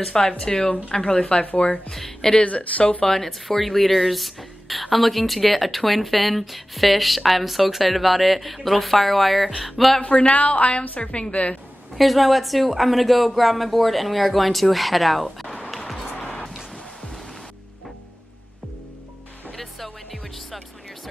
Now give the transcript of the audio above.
It's 5'2", I'm probably 5'4". It is so fun. It's 40 liters. I'm looking to get a twin fin fish. I'm so excited about it. Little firewire. But for now, I am surfing this. Here's my wetsuit. I'm gonna go grab my board and we are going to head out. It is so windy, which sucks when you're surfing.